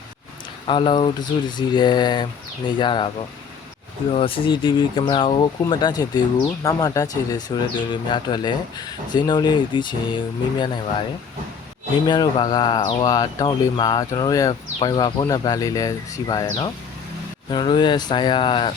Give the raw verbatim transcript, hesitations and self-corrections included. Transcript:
အားလုံးတစုတစည်းတည်းနေကြတာပေါ့။ပြီးတော့ C C T V ကင်မရာကိုအခုမတပ်ချင်သေးဘူးနောက်မှတပ်ချင်တယ်ဆိုတဲ့သူတွေများအတွက်လည်းဈေးနှုန်းလေးသိချင်မေးမြန်းနိုင်ပါတယ်မေးမြန်းလို့ပါကဟိုဟာတောက်လေးမှာကျွန်တော်တို့ရဲ့ Viber ဖုန်းနံပါတ်လေးလည်းရှိပါတယ်နော်ကျွန်တော်တို့ရဲ့ဆိုင်က။